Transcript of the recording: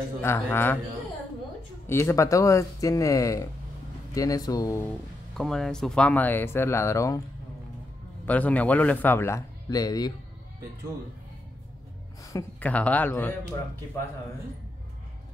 Ajá. Y ese patojo tiene su, ¿cómo es? Su fama de ser ladrón. Por eso mi abuelo le fue a hablar, le dijo. Pechuga. Cabal, bo. Por aquí pasa, ¿ves?